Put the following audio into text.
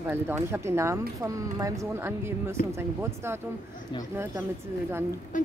Weile dauern. Ich habe den Namen von meinem Sohn angeben müssen und sein Geburtsdatum, ne, damit sie dann.